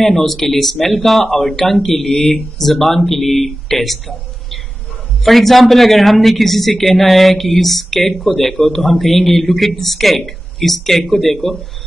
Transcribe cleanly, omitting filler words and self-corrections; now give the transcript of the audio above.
Knows के लिए smell का और टंग के लिए, ज़बान के लिए टेस्ट का। फॉर एग्जाम्पल, अगर हमने किसी से कहना है कि इस केक को देखो, तो हम कहेंगे, "Look at this cake." इस केक को देखो।